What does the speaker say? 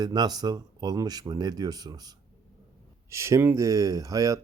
Nasıl olmuş mu? Ne diyorsunuz? Şimdi hayat.